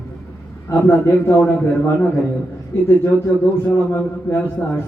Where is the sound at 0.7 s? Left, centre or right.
Left.